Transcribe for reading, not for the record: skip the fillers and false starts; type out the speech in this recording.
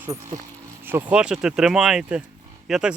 Що хочете, тримайте. Я так.